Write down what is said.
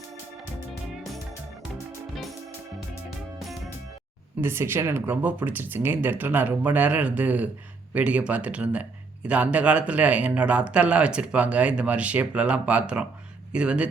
இந்த செக்ஷன் எனக்கு ரொம்ப பிடிச்சிருச்சுங்க. இந்த இடத்துல நான் ரொம்ப நேரம் இருந்து வேடிக்கை பார்த்துட்டு இருந்தேன். இது அந்த காலத்தில் என்னோடய அத்தைலாம் வச்சுருப்பாங்க இந்த மாதிரி ஷேப்லலாம் பாத்திரம். இது வந்து.